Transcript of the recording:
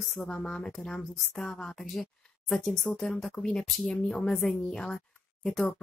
Slova máme, to nám zůstává, takže zatím jsou to jenom takový nepříjemný omezení, ale je to